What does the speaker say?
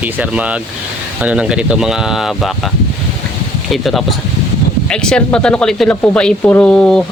Sir mag ano ng ganito mga baka. Ito tapos ay sir, matanong ko ito lang po ba ay puro